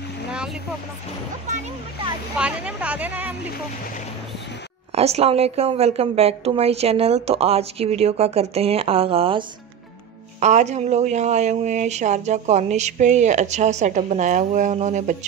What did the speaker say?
नाम लिखो अपना। पानी में बता देना है, हम लिखो। अस्सलाम वालेकुम, welcome back to my channel। तो आज की वीडियो का करते हैं आगाज़। आज हम लोग यहाँ आए हुए हैं शारजा कॉर्निश पे। ये अच्छा सेटअप बनाया हुआ है उन्होंने बच्चों।